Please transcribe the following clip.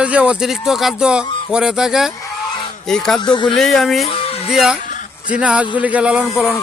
যে অতিরিক্ত খাদ্য পরে থাকে, এই খাদ্যগুলিই আমি দিয়া চীনা হাঁসগুলিকে লালন পালন।